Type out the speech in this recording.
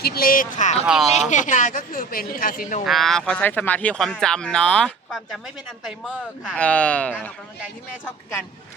คิดเลขค่ะ อ๋อ สตาร์ก็คือเป็นคาสิโน เขาใช้สมาธิความจำเนาะ ความจำไม่เป็นอัลไซเมอร์ค่ะ เออ การออกกำลังกายที่แม่ชอบคือการ